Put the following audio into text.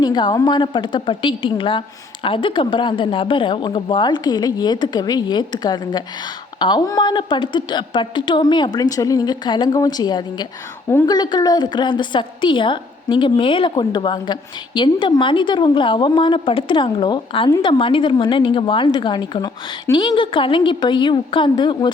நீங்கள் அவமானப்படுத்தப்பட்டுக்கிட்டீங்களா, அதுக்கப்புறம் அந்த நபரை உங்கள் வாழ்க்கையில் ஏற்றுக்கவே ஏற்றுக்காதுங்க. அவமானப்பட்டுட்டோமே அப்படின்னு சொல்லி நீங்கள் கலங்கவும் செய்யாதீங்க. உங்களுக்குள்ள இருக்கிற அந்த சக்தியை நீங்கள் மேலே கொண்டு வாங்க. எந்த மனிதர் உங்களை அவமானப்படுத்துகிறாங்களோ அந்த மனிதர் முன்னே நீங்கள் வாழ்ந்து காணிக்கணும். நீங்கள் கலங்கி போய் உட்காந்து ஒரு